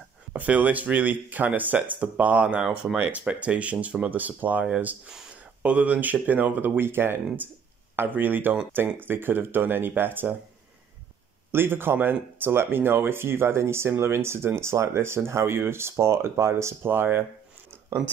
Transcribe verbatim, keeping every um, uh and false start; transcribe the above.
I feel this really kind of sets the bar now for my expectations from other suppliers. Other than shipping over the weekend, I really don't think they could have done any better. Leave a comment to let me know if you've had any similar incidents like this and how you were supported by the supplier. Until